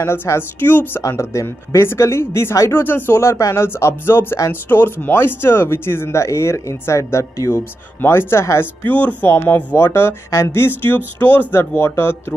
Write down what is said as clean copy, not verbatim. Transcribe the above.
Panels has tubes under them. Basically, these hydrogen solar panels absorbs and stores moisture which is in the air inside the tubes. Moisture has pure form of water and these tubes stores that water through.